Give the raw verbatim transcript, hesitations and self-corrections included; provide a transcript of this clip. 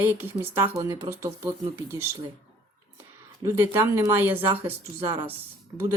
Деяких містах вони просто вплотну підійшли. Люди, там немає захисту зараз. Буде.